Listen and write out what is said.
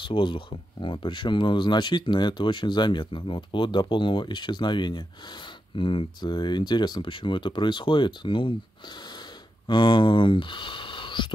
С воздухом. Вот. Причем, ну, значительно, это очень заметно, ну, вот, вплоть до полного исчезновения. Интересно, почему это происходит. Ну, что